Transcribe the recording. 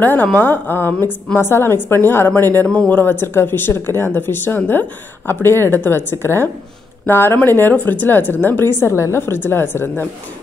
நம்ம மசாலா மிக்ஸ் பண்ணி அரை மணி நேரமும் ஊற வச்சுருக்க ஃபிஷ் இருக்கு இல்லையா, அந்த ஃபிஷ்ஷை வந்து அப்படியே எடுத்து வச்சுக்கிறேன். நான் அரை மணி நேரம் ஃப்ரிட்ஜில் வச்சுருந்தேன், ஃப்ரீசரில் இல்லை, ஃப்ரிட்ஜில் வச்சுருந்தேன்.